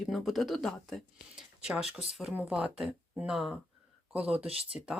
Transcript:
Потрібно буде додати чашку сформувати на колодочці.